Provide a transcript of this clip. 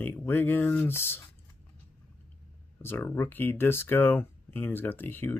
Nate Wiggins is our rookie disco, and he's got the huge